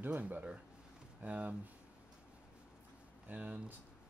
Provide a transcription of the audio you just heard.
Doing better. And